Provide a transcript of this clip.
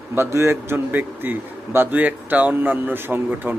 বা দু একজন ব্যক্তি বা দু একটা অন্যান্য সংগঠন।